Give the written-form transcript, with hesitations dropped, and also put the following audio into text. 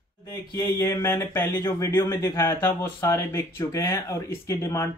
देखिए ये मैंने पहले जो वीडियो में दिखाया था वो सारे बिक चुके हैं और इसकी डिमांड।